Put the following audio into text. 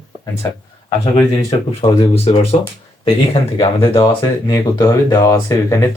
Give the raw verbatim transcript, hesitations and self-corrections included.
Answer. আশা করি জিনিসটা খুব সহজেই বুঝতে পারছো। তো এইখান থেকে আমাদের দেওয়া আছে নিয়ে করতে হবে। দেওয়া আছে এখানে।